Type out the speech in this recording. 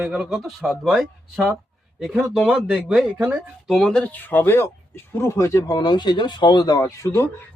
হয়ে গেল কত? 7/7। এখানে তোমার দেখবে এখানে তোমাদের সবে শুরু হয়েছে ভগ্নাংশ, এই জন্য সহজ দেওয়া আছে। শুধু।